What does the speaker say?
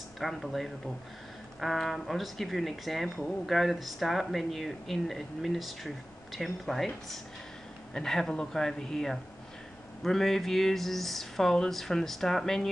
Unbelievable. I'll just give you an example. We'll go to the start menu in administrative templates and have a look over here. Remove users folders from the start menu.